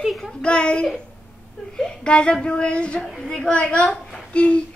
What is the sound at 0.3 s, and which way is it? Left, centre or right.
Speech, centre.